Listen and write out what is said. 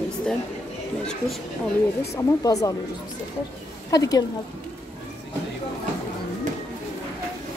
O yüzden mecbur alıyoruz ama baz alıyoruz bu sefer. Hadi gelin hadi.